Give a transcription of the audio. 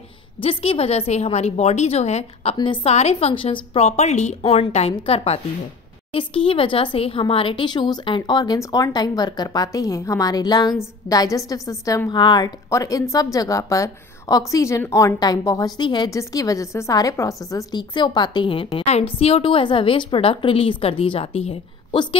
जिसकी वजह से हमारी बॉडी जो है अपने सारे functions properly on time कर पाती है। इसकी ही वजह से हमारे tissues and organs on time work कर पाते हैं। हमारे lungs, digestive system, heart और इन सब जगह पर oxygen on time पहुंचती है, जिसकी वजह से सारे प्रोसेसेस ठीक से हो पाते हैं and CO2 as a waste product release कर दी जाती है। उसके